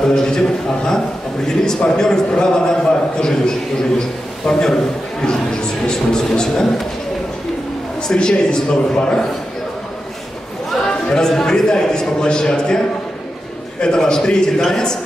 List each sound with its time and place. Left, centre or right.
0.0 s a man's voice: centre
5.9 s a man's voice: centre
8.1 s a man's voice: centre
10.7 s a sound: centre
11.1 s a man's voice: centre